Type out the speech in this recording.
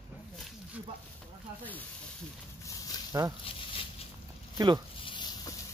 Hah? Iki lho.